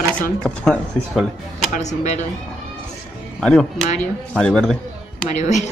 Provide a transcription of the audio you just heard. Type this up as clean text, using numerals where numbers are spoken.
Caparazón. Capaz, híjole. Caparazón verde. Mario. Mario. Mario verde. Mario verde.